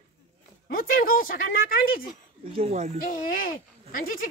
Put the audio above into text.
Mutsengawo zvakanaka, handiti? Ichokwadi. Ehe, handiti.